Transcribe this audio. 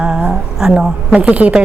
Ano, nagki-cater.